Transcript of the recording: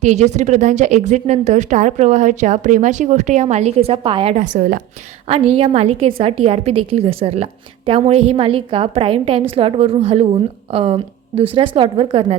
Tejashri प्रधानच्या एक्झिटनंतर star प्रवाहाच्या प्रेमाची गोष्ट या मालिकेचा पाया ढासळला आणि या मालिकेचा TRP देखील घसरला. त्यामुळे ही मालिका प्राईम टाईम स्लॉटवरून हलवून दुसऱ्या स्लॉटवर करण्यात.